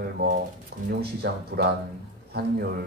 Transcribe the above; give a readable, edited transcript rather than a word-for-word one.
뭐 금융시장 불안, 환율.